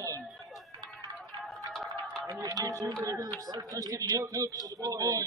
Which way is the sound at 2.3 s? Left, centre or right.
Right.